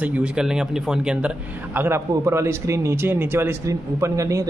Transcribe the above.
Use कर लेंगे अपने फ़ोन के अंदर। अगर आपको ऊपर वाली स्क्रीन नीचे, नीचे वाली स्क्रीन ऊपर करनी है तो।